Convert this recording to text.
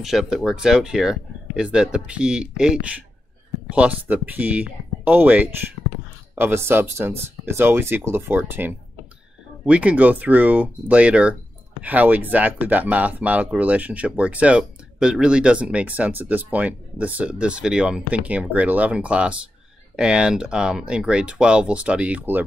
That works out here is that the pH plus the pOH of a substance is always equal to 14. We can go through later how exactly that mathematical relationship works out, but it really doesn't make sense at this point. This video, I'm thinking of a grade 11 class, and in grade 12 we'll study equilibrium.